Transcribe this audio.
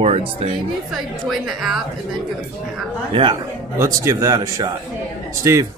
Rewards thing. Maybe if I join the app and then do it from the app. Yeah, let's give that a shot. Steve.